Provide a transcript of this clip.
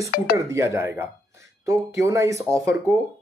Scooter दिया जाएगा। तो क्यों ना इस ऑफर को